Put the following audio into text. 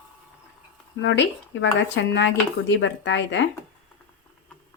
ನೋಡಿ, ಇವಾಗ ಚೆನ್ನಾಗಿ ಕುದಿ ಬರ್ತಾ ಇದೆ.